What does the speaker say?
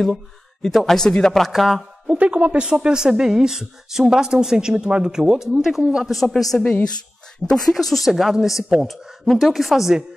Então, aí você vira para cá. Não tem como a pessoa perceber isso. Se um braço tem um centímetro maior do que o outro, não tem como a pessoa perceber isso. Então fica sossegado nesse ponto. Não tem o que fazer.